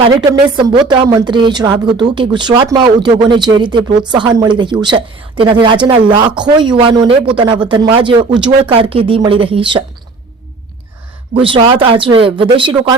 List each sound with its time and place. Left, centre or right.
0.2 s speech: centre
11.3 s speech: centre